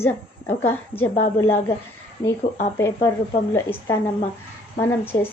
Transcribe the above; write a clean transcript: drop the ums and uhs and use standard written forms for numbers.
ఒక జవాబులాగా నీకు ఆ పేపర్ రూపంలో ఇస్తానమ్మా. మనం చేసే.